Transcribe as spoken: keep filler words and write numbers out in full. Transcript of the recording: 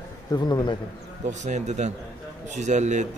Telefon nomerini ayting. to'qson yettidan uch yuz ellik yetti.